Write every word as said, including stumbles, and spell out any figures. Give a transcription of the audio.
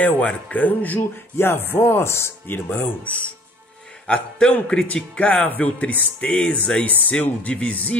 Arcanjo e a vós, irmãos. A tão criticável tristeza e seu divisível